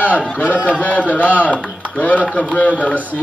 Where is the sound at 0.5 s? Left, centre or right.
Right.